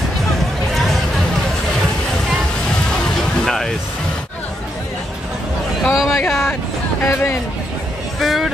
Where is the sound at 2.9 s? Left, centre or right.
Centre.